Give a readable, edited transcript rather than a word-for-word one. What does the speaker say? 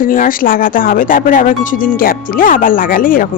Continuous লাগাতে হবে, তারপরে আবার কিছুদিন গ্যাপ দিলে আবার লাগালে এরকম।